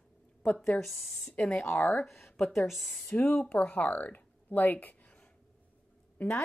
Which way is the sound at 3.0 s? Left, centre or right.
Left.